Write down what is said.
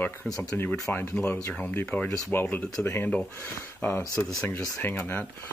It's something you would find in Lowe's or Home Depot. I just welded it to the handle, so this thing just hang on that.